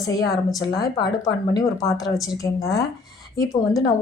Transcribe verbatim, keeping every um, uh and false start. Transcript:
செய்ய ஆரம்பிச்சிடலாம். இப்போ அடுப்பு ஆன் பண்ணி ஒரு பாத்திரம் வச்சுருக்கேங்க. இப்போ வந்து நான்.